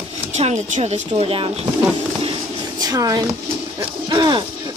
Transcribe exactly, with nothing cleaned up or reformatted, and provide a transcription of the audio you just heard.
Time to tear this door down. Time.